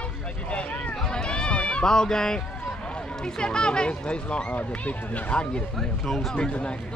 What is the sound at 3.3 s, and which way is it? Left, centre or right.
Speech, centre.